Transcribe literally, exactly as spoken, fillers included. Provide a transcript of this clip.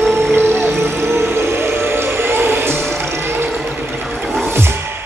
(no speech)